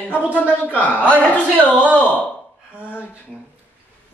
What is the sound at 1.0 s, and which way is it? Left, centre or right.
A man's voice, left.